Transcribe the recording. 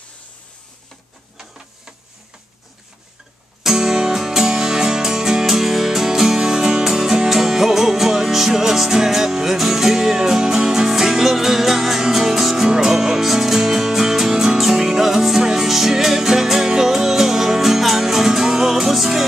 I don't know what just happened here. I feel a line was crossed between a friendship and a love. I know more was